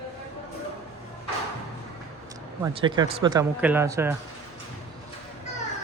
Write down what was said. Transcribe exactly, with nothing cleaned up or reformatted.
Jackets બધા મૂકેલા છે.